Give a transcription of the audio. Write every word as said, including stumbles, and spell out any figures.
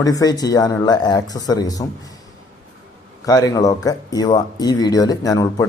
Modify ചെയ്യാനുള്ള ആക്സസറീസും കാര്യങ്ങളൊക്കെ ഈ ഈ വീഡിയോയിൽ ഞാൻ ഉൾപ്പെടുത്തും.